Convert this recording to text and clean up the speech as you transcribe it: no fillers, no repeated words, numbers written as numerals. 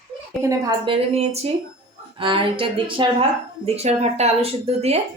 এখানে ভাত বেড়ে নিয়েছি, আর এটা দীক্ষার ভাত। দীক্ষার ভাতটা আলু সিদ্ধ দিয়ে।